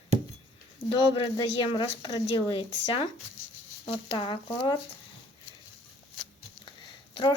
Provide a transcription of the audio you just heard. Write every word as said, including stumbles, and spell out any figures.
Добре даємо розподілитися. Отак от.